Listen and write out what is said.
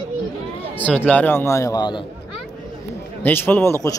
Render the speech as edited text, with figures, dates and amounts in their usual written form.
Svetlari yongan yo'q hali. Nechi pul bo'ldi?